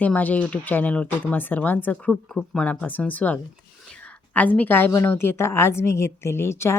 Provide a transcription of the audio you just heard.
माझ्या यूट्यूब चॅनलवरती तुम्हा सर्वांचं खूप खूप मनापासून स्वागत. आज मी काय बनवते तर आज मी घेतलेली 4.